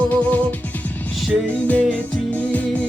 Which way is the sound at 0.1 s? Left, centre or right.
Left.